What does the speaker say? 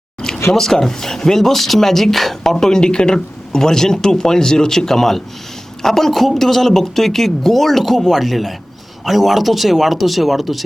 नमस्कार. वेलबूस्ट magic auto indicator version 2.0ची कमाल. आपण खूप दिवस झालं बघतोय की गोल्ड खूप वाढलेला आहे आणि वाढतोच आहे, वाढतोच आहे, वाढतोच आहे.